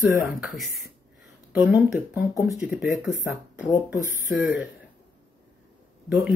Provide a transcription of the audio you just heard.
Sœur en Christ. Ton homme te prend comme si tu étais peut-être sa propre sœur. Donc,